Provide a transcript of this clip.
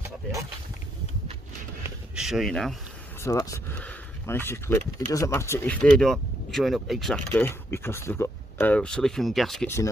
Show you now. So that's managed to clip. It doesn't matter if they don't join up exactly because they've got silicone gaskets in.